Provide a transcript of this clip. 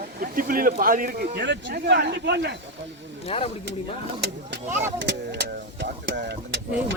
குட்டி புள்ளியில பாதி இருக்கு. நேரா பிடிக்க முடியுமா?